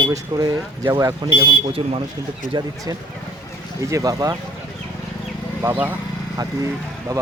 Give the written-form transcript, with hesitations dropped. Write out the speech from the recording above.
প্রবেশ করে যাব এখনই। দেখুন প্রচুর মানুষ কিন্তু পূজা দিচ্ছেন। এই যে বাবা, বাবা হাতি বাবা।